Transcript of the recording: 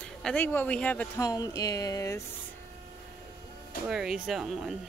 I think what we have at home is, where is that one?